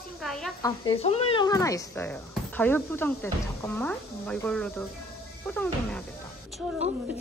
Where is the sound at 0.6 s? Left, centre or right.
Centre.